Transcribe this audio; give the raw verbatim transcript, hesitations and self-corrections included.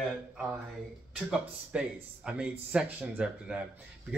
I took up space. I made sections after that because